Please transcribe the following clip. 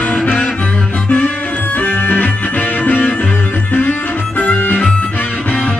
(no speech)